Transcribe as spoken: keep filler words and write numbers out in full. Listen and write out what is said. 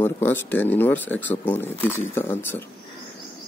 हमारे पास tan inverse x upon a. This is the answer.